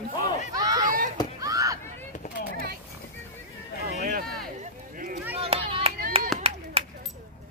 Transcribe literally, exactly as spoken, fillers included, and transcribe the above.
Oh.